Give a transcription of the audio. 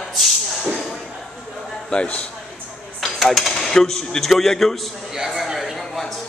Nice. Goose, did you go yet, Goose? Yeah, I went once.